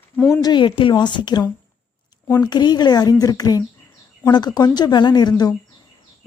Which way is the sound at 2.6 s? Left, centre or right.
Left.